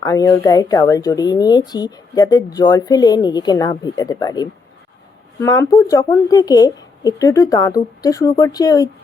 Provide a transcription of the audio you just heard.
আমি ওর গায়ে টাওয়াল জড়িয়ে নিয়েছি যাতে জল ফেলে নিজেকে না ভেজাতে পারে। মামপুর যখন থেকে একটু একটু দাঁত উঠতে শুরু করছে, ওই।